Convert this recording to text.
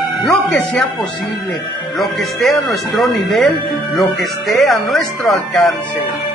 Lo que sea posible, lo que esté a nuestro nivel, lo que esté a nuestro alcance.